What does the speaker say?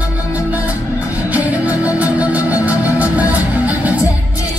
Hey, mama, mama, mama, mama, mama. I'm a.